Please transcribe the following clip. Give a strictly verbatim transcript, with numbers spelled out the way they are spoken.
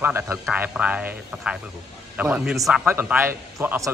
ខ្លះដែលត្រូវកែប្រែបន្ថែមលោកគ្រូតែគាត់មានស្រាប់ហើយប៉ុន្តែគាត់អត់សូវ។